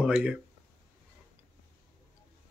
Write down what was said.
मंगाई है।